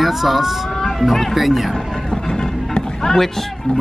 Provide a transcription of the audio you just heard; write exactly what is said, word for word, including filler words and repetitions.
Sauce norteña. Which?